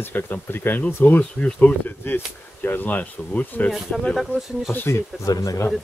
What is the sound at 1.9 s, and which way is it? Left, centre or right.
Speech, left.